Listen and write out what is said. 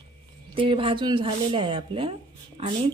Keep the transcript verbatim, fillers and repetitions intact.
तीळ भाजून झालेले आहे आपले आणि.